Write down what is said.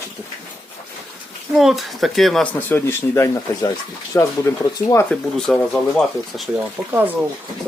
Ну от таке в нас на сьогоднішній день на хазяйстві. Зараз будемо працювати, буду зараз заливати все, що я вам показував.